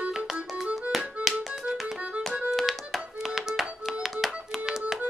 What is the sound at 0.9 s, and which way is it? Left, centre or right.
Music, centre.